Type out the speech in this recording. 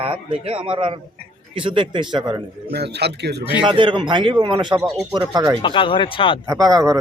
দেখে আমার আর কিছু দেখতে ইচ্ছা করেনি। মানে ছাদ কি হয়েছিল? ছাদ এরকম ভাঙি মানে সব উপরে ফাঁকাই। পাকা ঘরের ছাদ। হ্যাঁ, পাকা ঘরের।